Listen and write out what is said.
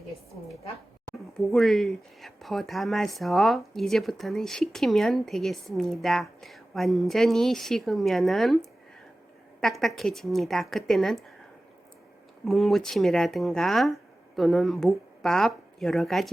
되겠습니다. 묵을 퍼 담아서 이제부터는 식히면 되겠습니다. 완전히 식으면은 딱딱해집니다. 그때는 묵무침이라든가 또는 묵밥 여러가지.